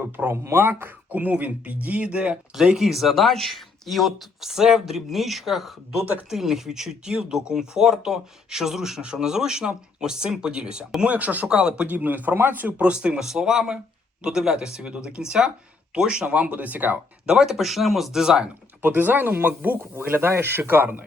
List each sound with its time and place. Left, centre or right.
0.0 s speech: right
0.4 s speech: right
1.1 s speech: right
2.7 s speech: centre
11.0 s speech: right
11.4 s speech: centre
11.9 s speech: right
12.8 s speech: right
17.2 s speech: centre
18.8 s speech: right